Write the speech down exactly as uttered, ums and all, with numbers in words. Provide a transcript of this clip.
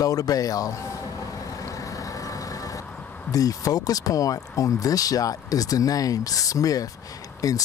The bell. The focus point on this shot is the name Smith in.